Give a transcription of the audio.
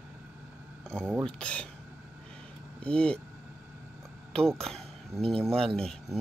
Вольт. И ток минимальный.